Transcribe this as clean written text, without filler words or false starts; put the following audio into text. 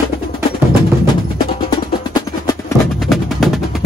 (no speech)